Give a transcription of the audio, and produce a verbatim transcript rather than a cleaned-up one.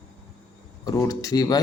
root three by.